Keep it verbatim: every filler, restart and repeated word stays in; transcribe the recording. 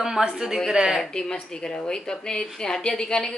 मस्त दिख रहा है। हड्डी मस्त दिख रहा है। वही तो अपने इतनी हड्डियाँ दिखाने।